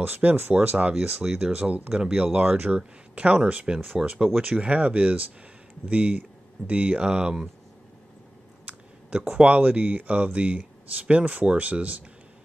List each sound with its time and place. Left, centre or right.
0.0 s speech: right
0.6 s speech: right
0.9 s speech: centre
1.6 s speech: right
2.0 s speech: centre
2.4 s speech: right
2.7 s speech: right
4.0 s speech: centre
4.4 s speech: right
8.7 s a sound: right
9.3 s speech: right